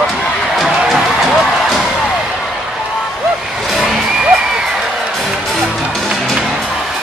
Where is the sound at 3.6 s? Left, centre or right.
Centre.